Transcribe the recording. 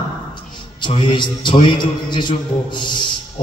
저희도 굉장히 좀 뭐.